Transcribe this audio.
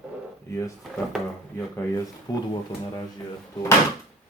Jest taka, jaka jest. Pudło to na razie tu.